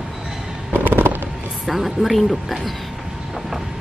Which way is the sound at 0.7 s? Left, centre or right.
Right.